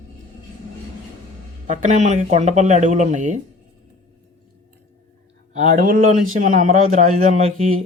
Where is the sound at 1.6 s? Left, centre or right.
Right.